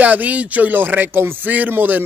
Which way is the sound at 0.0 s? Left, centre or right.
Right.